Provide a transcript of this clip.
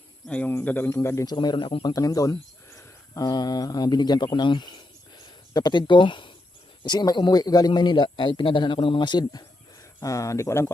Ay, yung gagawin kong garden. So kung mayroon akong pangtanim doon, binigyan pa ako ng kapatid ko. Kasi may umuwi galing Maynila, ay pinadalhan ako ng mga seed. Hindi ko alam kung